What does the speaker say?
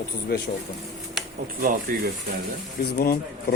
35 oldu. 36'yı gösterdi. Biz bunun